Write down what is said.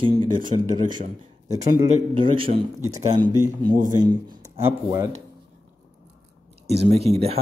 The trend direction. The trend direction, it can be moving upward, is making the